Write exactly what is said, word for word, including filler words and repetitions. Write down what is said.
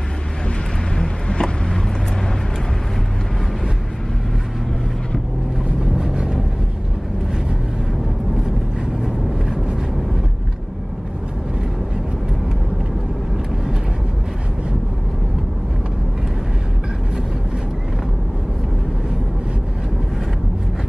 (no speech)